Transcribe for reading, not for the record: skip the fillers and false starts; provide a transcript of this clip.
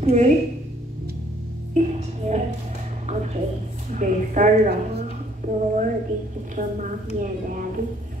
Ready? Yes. Okay. Okay, start it off. Lord, thank you for Mommy and Daddy.